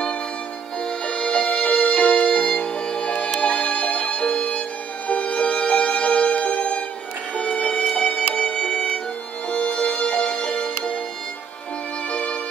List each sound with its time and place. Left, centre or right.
0.8 s violin: left
5.0 s music: left
9.5 s violin: left
12.1 s violin: left